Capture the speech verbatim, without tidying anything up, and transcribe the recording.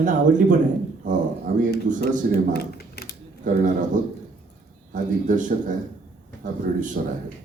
आवडली पण आहे. हो, आम्ही एक दुसरा सिनेमा करणार आहोत. हा दिग्दर्शक आहे, हा प्रोड्युसर आहे.